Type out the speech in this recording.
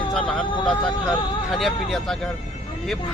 लहान मुलाचा खर्च, खाण्यापिण्याचा खर्च हे.